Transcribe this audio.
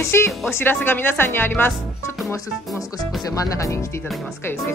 しいお知らせが皆さんにあります。ちょっともう少しこちら真ん中に来ていただけますか、ゆうすけ。